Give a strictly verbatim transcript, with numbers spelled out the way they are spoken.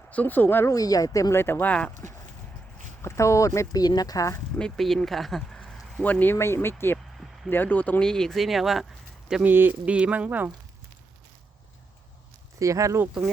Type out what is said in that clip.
สูงๆอะลูกใหญ่ๆเต็มเลยแต่ว่า ขอโทษไม่ปีนนะคะ ไม่ปีนค่ะ งวดนี้ไม่ไม่เก็บ เดี๋ยวดูตรงนี้อีกสิเนี่ยว่า จะมีดีมั่งเปล่า สี่ห้าลูกตรงนี้